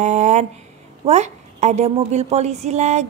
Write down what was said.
Wah, ada mobil polisi lagi.